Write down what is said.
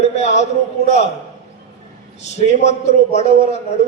ಕಡಿಮೆ ಆದರೂ ಕೂಡ ಶ್ರೀಮಂತರು ಬಡವರ ನಡುವೆ.